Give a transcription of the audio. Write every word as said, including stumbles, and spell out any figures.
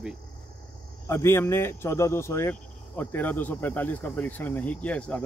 अभी हमने चौदह दो सौ एक और तेरह दो सौ पैंतालीस का परीक्षण नहीं किया, ज़्यादा।